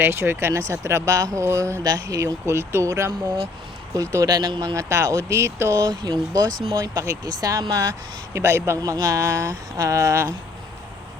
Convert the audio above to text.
Pressure ka na sa trabaho dahil yung kultura mo, kultura ng mga tao dito, yung boss mo, yung pakikisama, iba-ibang mga